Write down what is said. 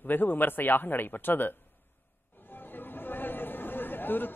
வெகு விமரிசையாக நடைபெற்றது.